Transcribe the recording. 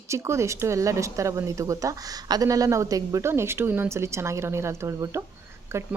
ಚಿಕ್ಕದು ಎಷ್ಟು ಎಲ್ಲ ಡಸ್ಟ್ ಥರ ಬಂದಿತ್ತು ಗೊತ್ತಾ? ಅದನ್ನೆಲ್ಲ ನಾವು ತೆಗೆದ್ಬಿಟ್ಟು ನೆಕ್ಸ್ಟು ಇನ್ನೊಂದ್ಸಲಿ ಚೆನ್ನಾಗಿರೋ ನೀರಲ್ಲಿ ತೊಳೆದ್ಬಿಟ್ಟು ಕಟ್.